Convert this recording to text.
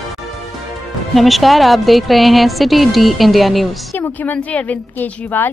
नमस्कार, आप देख रहे हैं city D India news. के मुख्यमंत्री अरविंद केजरीवाल।